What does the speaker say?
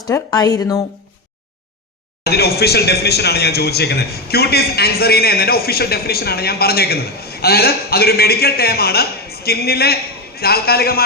ആയിരുന്നു. അതിന്റെ official definition ആണ് ഞാൻ ചോദിച്ചേക്കുന്നത്. ക്യൂട്ടീസ് ആൻസറീന എന്നതിന്റെ ഒഫീഷ്യൽ ഡെഫിനിഷൻ ആണ് ഞാൻ പറഞ്ഞേക്കുന്നത്. അതായത് അതൊരു മെഡിക്കൽ ടേം ആണ്. സ്കിന്നിലെ താൽക്കാലികമായ.